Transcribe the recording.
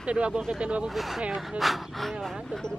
Teu dua bungkus, teu dua bungkus heulaan teu kudu.